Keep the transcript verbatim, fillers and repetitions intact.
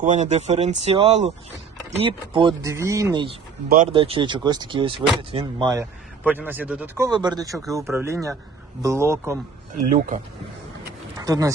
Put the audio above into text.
Диференціалу і подвійний бардачечок. Ось такий ось вигляд він має. Потім у нас є додатковий бардачок і управління блоком люка. Тут у нас